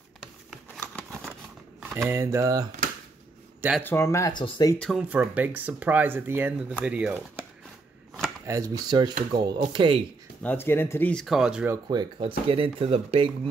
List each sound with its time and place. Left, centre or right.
0.2 s a sound: centre
1.8 s speech: centre
3.8 s speech: centre
4.7 s speech: centre
8.5 s speech: centre
10.4 s speech: centre; by 13.3 s right